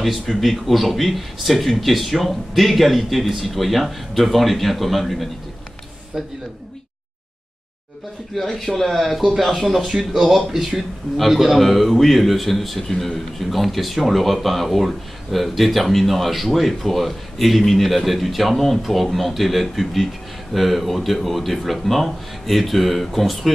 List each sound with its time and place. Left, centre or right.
0.0 s a man's voice: centre
8.4 s a man's voice: centre
9.9 s speech: centre
10.5 s a man's voice: centre